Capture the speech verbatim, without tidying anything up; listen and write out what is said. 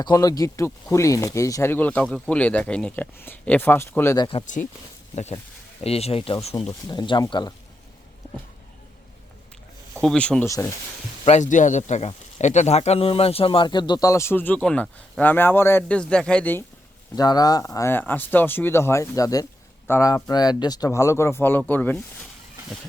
এখনও গিট্টু খুলি নাকি, এই শাড়িগুলো কাউকে খুলে দেখাই নাকি, এই ফার্স্ট খুলে দেখাচ্ছি। দেখেন এই যে শাড়িটাও সুন্দর, দেখেন জাম কালার, খুবই সুন্দর শাড়ি, প্রাইস দুই হাজার টাকা। এটা ঢাকা নূর ম্যানশন মার্কেট, দোতলা সূর্যকন্যা। আমি আবার অ্যাড্রেস দেখাই দিই, যারা আসতে অসুবিধা হয় যাদের, তারা আপনার অ্যাড্রেসটা ভালো করে ফলো করবেন। দেখেন।